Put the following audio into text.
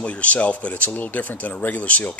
Yourself, but it's a little different than a regular seal.